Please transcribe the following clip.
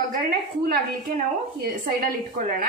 ಒಗ್ಗರಣೆ ಕೂಲ್ ಆಗ್ಲಿಕ್ಕೆ ನಾವು ಸೈಡಲ್ಲಿ ಇಟ್ಕೊಳ್ಳೋಣ.